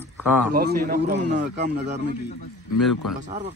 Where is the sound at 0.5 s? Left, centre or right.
Right.